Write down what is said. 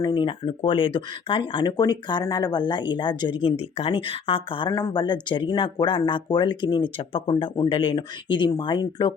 నేను అనుకోలేదు. కానీ అనుకోని కారణాల వల్ల ఇలా జరిగింది. కానీ ఆ కారణం వల్ల జరిగినా కూడా నా కోడలికి నేను చెప్పకుండా ఉండలేను. ఇది మా ఇంట్లో.